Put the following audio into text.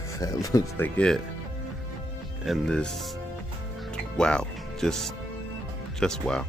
That looks like it. And this, wow, just wow.